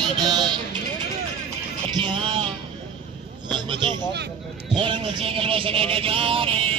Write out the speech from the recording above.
Rahmat. Qo'lingiz yengil bo'lsin, akajonim.